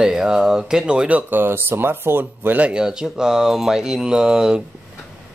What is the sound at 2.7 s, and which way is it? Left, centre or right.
A man's voice, centre.